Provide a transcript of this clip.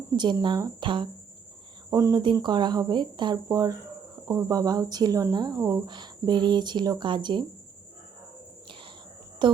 যে না থাক, অন্যদিন করা হবে। তারপর ওর বাবাও ছিল না, ও বেরিয়েছিল কাজে। তো।